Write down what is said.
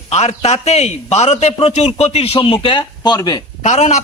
আর তাতেই ভারতে প্রচুর ক্ষতির সম্মুখে পড়বে। কারণ।